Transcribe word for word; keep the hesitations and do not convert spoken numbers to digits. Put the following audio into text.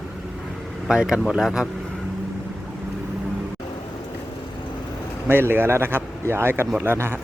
ไปกันหมดแล้วครับ ไม่เหลือแล้วนะครับ ย้ายกันหมดแล้วนะฮะ